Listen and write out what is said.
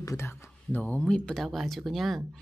이쁘다고, 너무 이쁘다고 아주 그냥.